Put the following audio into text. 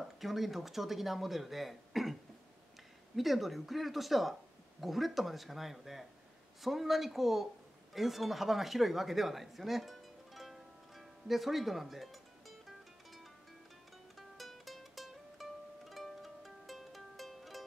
基本的に特徴的なモデルで、見ての通りウクレレとしては5フレットまでしかないので、そんなにこう演奏の幅が広いわけではないんですよね。でソリッドなんで。